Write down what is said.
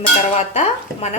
తర్వాత మనం